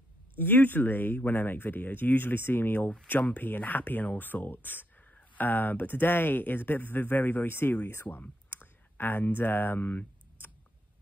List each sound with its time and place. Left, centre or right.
0.4 s speech: left
7.4 s speech: left
8.2 s clicking: left